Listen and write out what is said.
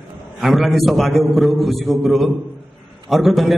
हाम्रो लागि सौभाग्यको कुरो हो, खुसीको कुरो हो। अर्को धन्यवाद।